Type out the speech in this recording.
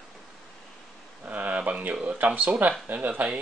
Bằng nhựa trong suốt ha, để chúng ta thấy.